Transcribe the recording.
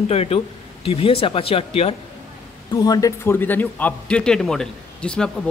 22 TVS Apache RTR 204 with new updated model, जिसमें आपको।